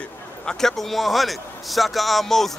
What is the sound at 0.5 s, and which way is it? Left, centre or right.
A man's voice, centre.